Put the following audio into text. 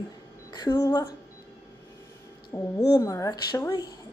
Cooler, or warmer actually.